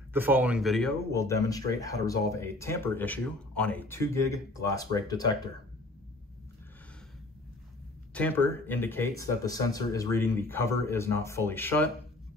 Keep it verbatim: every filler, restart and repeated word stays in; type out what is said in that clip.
The following video will demonstrate how to resolve a tamper issue on a two gig glass break detector. Tamper indicates that the sensor is reading the cover is not fully shut.